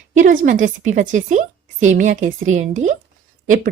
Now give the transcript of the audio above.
ఈరోజు మన రెసిపీ వచ్చేసి సేమియా కేసరి అండి.